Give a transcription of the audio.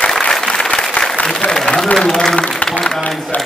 Okay, 111.9 seconds.